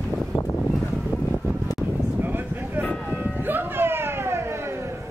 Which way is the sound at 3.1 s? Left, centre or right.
Right.